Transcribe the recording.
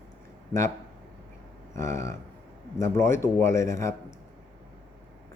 นับร้อยตัวเลยนะครับ